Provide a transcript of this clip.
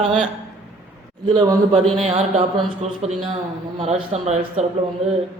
இதில் வந்து பார்த்தீங்கன்னா யார் top run scores பார்த்தீங்கன்னா நம்ம ராஜஸ்தான் ராயல்ஸ் தரப்பில் வந்து.